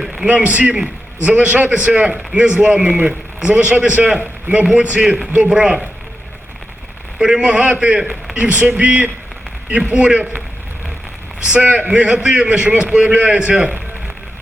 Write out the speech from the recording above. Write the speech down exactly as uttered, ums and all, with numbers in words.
Нам всім залишатися незламними, залишатися на боці добра, перемагати і в собі, і поряд все негативне, що в нас появляється.